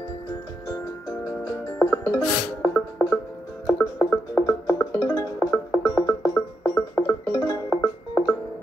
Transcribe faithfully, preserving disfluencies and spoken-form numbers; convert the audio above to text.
(no speech)